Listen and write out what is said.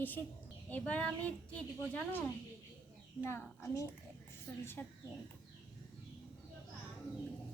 এবার আমি কি দিব জানো? না, আমি সরিষার তেল।